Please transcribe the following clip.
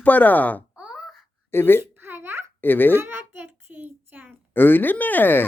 Para. Evet. Para. Evet. Para getireceğim. Öyle mi?